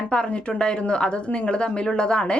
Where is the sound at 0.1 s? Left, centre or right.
Left.